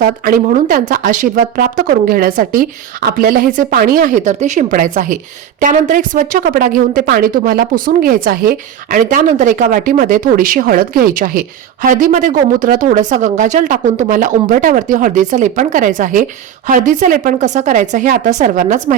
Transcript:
आणि म्हणून त्यांचा आशीर्वाद प्राप्त करून घेण्यासाठी आपल्याला हे जे पाणी आहे तर ते शिंपडायचं आहे. त्यानंतर एक स्वच्छ कपडा घेऊन ते पाणी तुम्हाला पुसून घ्यायचं आहे आणि त्यानंतर एका वाटीमध्ये थोडीशी हळद घ्यायची आहे. हळदीमध्ये गोमूत्र, थोडंसं गंगाजल टाकून तुम्हाला उंबरठ्यावरती हळदीचं लेपन करायचं आहे. हळदीचं लेपन कसं करायचं हे आता सर्वांनाच माहिती.